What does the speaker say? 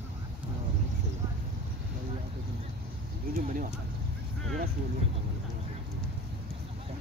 हाँ, सही है। ड्यूजो बने वाला। बने शो नहीं।